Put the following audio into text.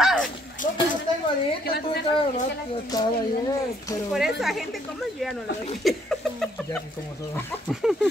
No, que no tengo ahorita, tú estaba ayer, pero... Por eso a gente como yo ya no le doy. Ya que como son.